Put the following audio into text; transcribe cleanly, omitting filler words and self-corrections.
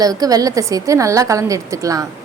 அளவுக்கு வெல்லத்தை சேர்த்து நல்லா கலந்து எடுத்துக்கலாம்.